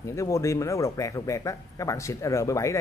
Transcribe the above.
Những cái vô đêm mà nó rột rẹt đó, các bạn xịt RB7 đây.